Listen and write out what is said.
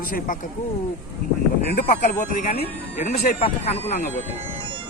చేయి పక్కకు రెండు పక్కలు పోతుంది, కానీ ఎడమ చేయి పక్కకు అనుకూలంగా పోతుంది.